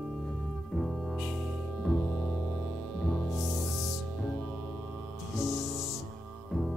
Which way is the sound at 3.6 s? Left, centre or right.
Centre.